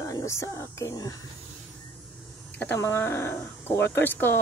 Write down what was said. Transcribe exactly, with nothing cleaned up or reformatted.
Ano sa akin. At ang mga coworkers ko.